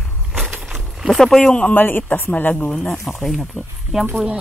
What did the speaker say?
Basta po yung maliit tas malaguna. Okay na po. Yan po yan.